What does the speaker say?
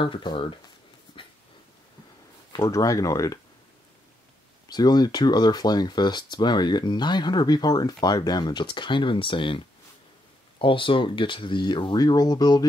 Character card for Dragonoid. So you only need 2 other Flaming Fists, but anyway, you get 900 B power and 5 damage. That's kind of insane. Also, get the reroll ability.